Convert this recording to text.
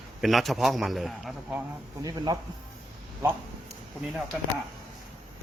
เป็นน็อตเฉพาะของมันเลย น็อตเฉพาะนะครับ ตรงนี้เป็นน็อต ล็อกตรงนี้นะครับด้านหน้า